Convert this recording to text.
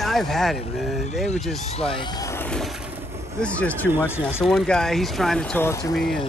I've had it, man. They were just like, this is just too much now. So one guy, he's trying to talk to me, and